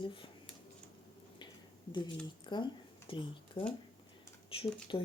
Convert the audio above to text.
Двійка, трійка, 4.